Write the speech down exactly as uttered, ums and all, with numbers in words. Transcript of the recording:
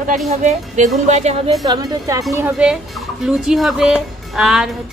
তরকারি হবে, বেগুন ভাজা হবে, টমেটো চাটনি হবে, লুচি হবে, আর।